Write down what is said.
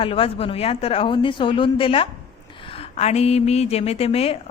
हलवाच बनवूया. तर अहोंनी सोलून दिला आणि मी जेमेतेमे.